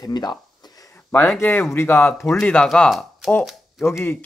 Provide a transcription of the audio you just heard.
됩니다. 만약에 우리가 돌리다가 여기